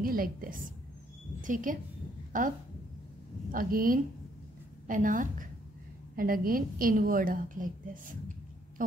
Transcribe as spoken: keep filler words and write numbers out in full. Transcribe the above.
Like this, ठीक है। अब again an arc and again inward arc like this.